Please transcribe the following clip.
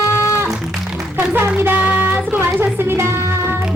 감사합니다. 수고 많으셨습니다.